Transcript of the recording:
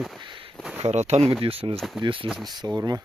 Karatan mı diyorsunuz? Ne diyorsunuz biz savurma.